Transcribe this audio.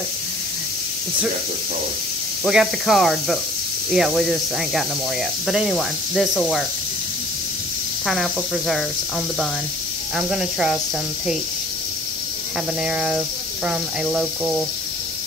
We got their card. We got the card, but yeah, we just ain't got no more yet. But anyway, this will work. Pineapple preserves on the bun. I'm going to try some peach habanero from a local.